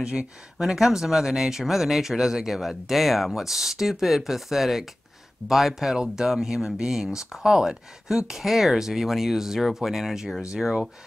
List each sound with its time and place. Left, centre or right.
0.0 s speech: right
0.6 s speech: centre